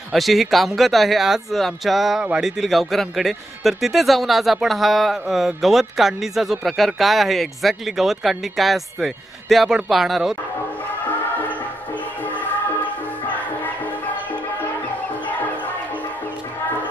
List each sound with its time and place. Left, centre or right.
0.1 s speech: centre